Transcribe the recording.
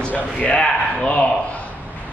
Yeah. Oh.